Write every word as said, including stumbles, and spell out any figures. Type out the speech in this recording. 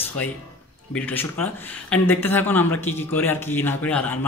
Y ভিডিওটা shoot করা। And দেখতে থাকুন আমরা কি কি করি আর কি কি না করি। আর।